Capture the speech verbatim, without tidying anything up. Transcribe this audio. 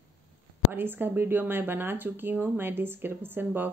और इसका वीडियो मैं बना चुकी हूँ, मैं डिस्क्रिप्शन बॉक्स।